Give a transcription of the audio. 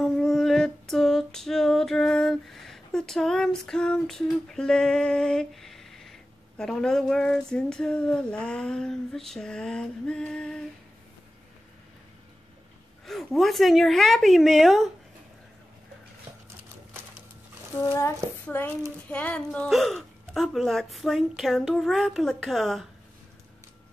Little children, the time's come to play. I don't know the words. Into the land of enchantment. What's in your Happy Meal? Black flame candle. A black flame candle replica.